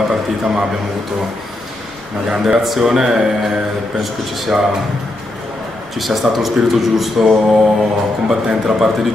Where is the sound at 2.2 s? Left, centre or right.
Centre.